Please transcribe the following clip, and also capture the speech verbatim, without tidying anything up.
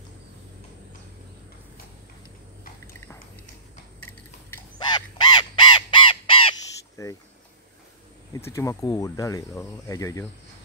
Hey. Itu cuma kuda, Lilo. Eh, Jojo.